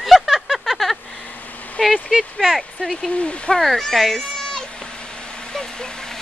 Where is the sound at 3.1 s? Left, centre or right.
Left.